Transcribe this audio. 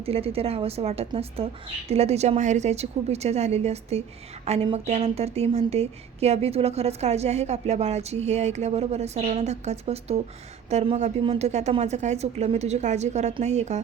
तिला तिथे राहावंसं वाटत नसतं. तिला तिच्या माहेरी जायची खूप इच्छा झालेली असते. आणि मग त्यानंतर ती म्हणते की अभि, तुला खरंच काळजी आहे का आपल्या बाळाची? हे ऐकल्याबरोबरच सर्वांना धक्काच बसतो. तर मग अभि म्हणतो की आता माझं काय चुकलं, मी तुझी काळजी करत नाही आहे का?